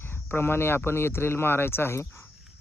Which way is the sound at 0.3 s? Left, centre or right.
Left.